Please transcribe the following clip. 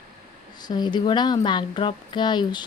So ఇది కూడా back డ్రాప్గా use.